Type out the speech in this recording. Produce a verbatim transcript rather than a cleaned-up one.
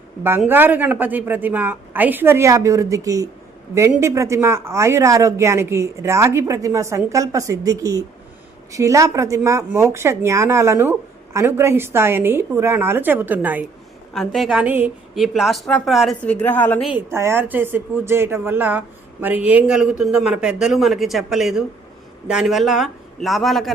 బంగారు గణపతి ప్రతిమ ఐశ్వర్యాభివృద్ధికి, వెండి ప్రతిమ ఆయురారోగ్యానికి, రాగి ప్రతిమ సంకల్ప సిద్ధికి, శిలా ప్రతిమ మోక్ష జ్ఞానాలను అనుగ్రహిస్తాయని పురాణాలు చెబుతున్నాయి. అంతేకాని ఈ ప్లాస్టర్ ఆఫ్ ప్యారిస్ విగ్రహాలని తయారు చేసి పూజ చేయటం వల్ల మరి ఏం కలుగుతుందో మన పెద్దలు మనకి చెప్పలేదు. దానివల్ల లాభాల.